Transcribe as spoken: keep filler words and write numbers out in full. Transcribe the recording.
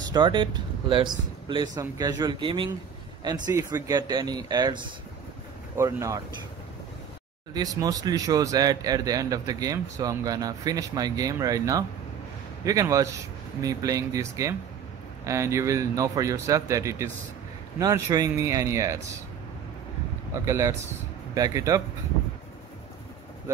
Start it. Let's play some casual gaming and see if we get any ads or not. This mostly shows ad at the end of the game, so I'm gonna finish my game right now. You can watch me playing this game and you will know for yourself that it is not showing me any ads. Okay, let's back it up.